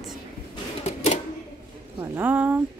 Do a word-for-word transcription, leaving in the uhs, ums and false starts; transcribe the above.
Voilà.